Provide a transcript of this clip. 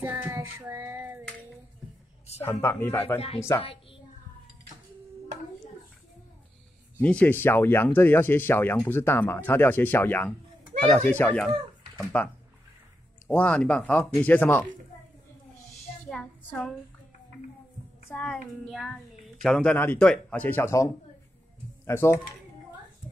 在水里。很棒，你100分，你上。你写小羊，这里要写小羊，不是大马，擦掉写小羊，擦掉写小羊，很棒。哇，你棒，好，你写什么？小虫在哪里？小虫在哪里？对，好，写小虫，来说。